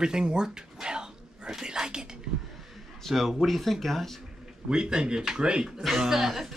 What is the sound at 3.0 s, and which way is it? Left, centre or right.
Speech, centre.